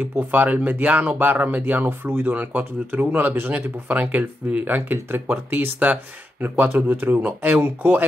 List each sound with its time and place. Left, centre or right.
0.0 s speech: right
7.2 s speech: right
7.6 s speech: right